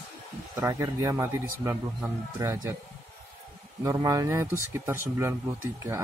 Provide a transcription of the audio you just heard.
Terakhir dia mati di 96 derajat. Normalnya itu sekitar 93.